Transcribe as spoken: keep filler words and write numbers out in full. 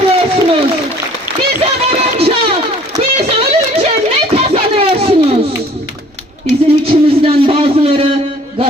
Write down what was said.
Kazanıyorsunuz? Bize vurunca, biz ölünce ne kazanıyorsunuz? Bizim içimizden bazıları.